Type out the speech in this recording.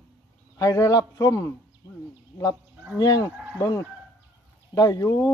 ให้ได้รับชม รับแย่งเบิ่ง ได้อยู่